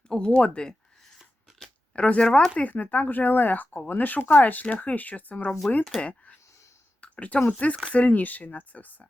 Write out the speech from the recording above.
Угоди. Розірвати їх не так вже й легко. Вони шукають шляхи, що з цим робити. При цьому тиск сильніший на це все.